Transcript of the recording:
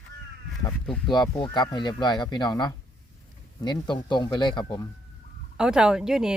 ครับทุกตัวปูกลับให้เรียบร้อยครับพี่น้องเนาะ เน้นตรงๆไปเลยครับผม เอาเท่าอยู่นี่